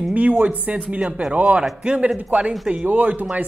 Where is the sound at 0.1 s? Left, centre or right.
Right.